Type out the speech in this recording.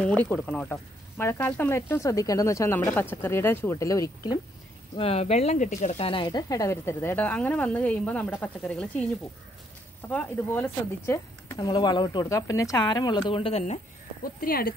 മൂടി കൊടുക്കണം കേട്ടോ. മഴക്കാലത്ത് നമ്മൾ ഏറ്റവും ശ്രദ്ധിക്കേണ്ടതെന്ന് വെച്ചാൽ നമ്മുടെ പച്ചക്കറിയുടെ ചുവട്ടിൽ ഒരിക്കലും വെള്ളം കെട്ടിക്കിടക്കാനായിട്ട് ഇടവരുത്തരുത് കേട്ടോ. അങ്ങനെ വന്നു കഴിയുമ്പോൾ നമ്മുടെ പച്ചക്കറികൾ ചീഞ്ഞു പോകും. അപ്പോൾ ഇതുപോലെ ശ്രദ്ധിച്ച് നമ്മൾ വളമിട്ട് കൊടുക്കുക. പിന്നെ ചാരമുള്ളത് കൊണ്ട് തന്നെ ഒത്തിരി അടുത്ത്